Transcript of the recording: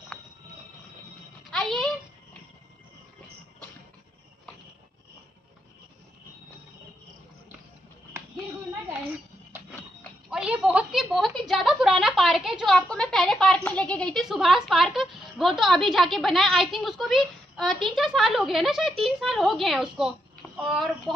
आइए, गिर गुर ना जाए। और ये बहुत ही ज़्यादा पुराना पार्क है, जो आपको मैं पहले पार्क में लेके गई थी, सुभाष पार्क, वो तो अभी जाके बना है। I think उसको भी 3-4 साल हो गए ना, शायद 3 साल हो गए हैं उसको। और।